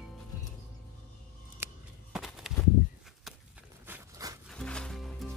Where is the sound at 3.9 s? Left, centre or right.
Centre.